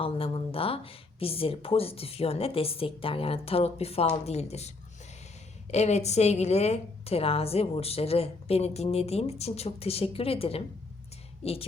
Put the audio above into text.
Anlamında bizleri pozitif yönde destekler. Yani tarot bir fal değildir. Evet sevgili terazi burçları, beni dinlediğin için çok teşekkür ederim. İyi ki